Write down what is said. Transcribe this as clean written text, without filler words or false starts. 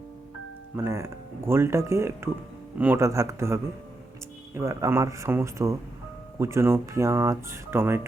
মানে ঘোলটাকে একটু মোটা থাকতে হবে। এবার আমার সমস্ত কুচনো পেঁয়াজ, টমেটো।